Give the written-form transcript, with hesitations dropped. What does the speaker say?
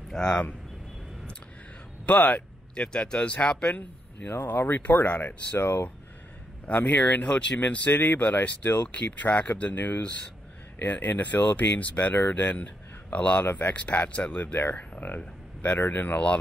But if that does happen, you know, I'll report on it. So I'm here in Ho Chi Minh City, but I still keep track of the news in the Philippines better than a lot of expats that live there, better than a lot